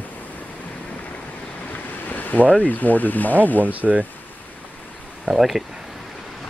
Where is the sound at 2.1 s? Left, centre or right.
Left.